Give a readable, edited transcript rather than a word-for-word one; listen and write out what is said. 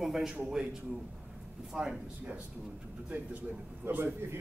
Conventional way to find this, yes, to take this limit. No, but if you